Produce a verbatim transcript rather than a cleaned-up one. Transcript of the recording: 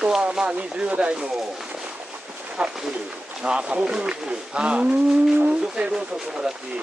とはまあにじゅう代のカップル、あご夫婦、あ女性同士の友達。